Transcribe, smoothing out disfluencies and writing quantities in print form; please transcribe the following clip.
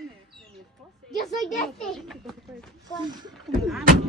Yo soy de este.